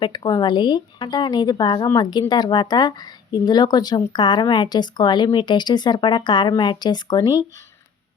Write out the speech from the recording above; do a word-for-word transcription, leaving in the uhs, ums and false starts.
పెట్టుకోవాలి. టమాటా అనేది బాగా మగ్గిన తర్వాత ఇందులో కొంచెం కారం యాడ్ చేసుకోవాలి. మీ టేస్ట్కి సరిపడా కారం యాడ్ చేసుకొని.